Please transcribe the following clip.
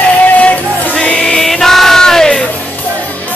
69.